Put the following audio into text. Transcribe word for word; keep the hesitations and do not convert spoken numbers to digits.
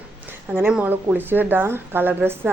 അങ്ങനെ മോൾ കുളിച്ച് ഇതാ കളർ ഡ്രസ്സ്.